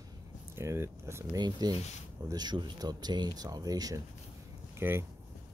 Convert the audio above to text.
And that's the main thing of this truth, is to obtain salvation. Okay.